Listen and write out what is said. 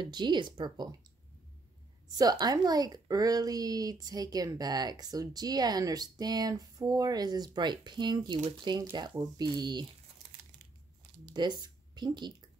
G is purple. So I'm like really taken back. So G, I understand. 4 is this bright pink. You would think that would be this pinky.